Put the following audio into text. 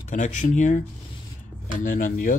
connection here, and then on the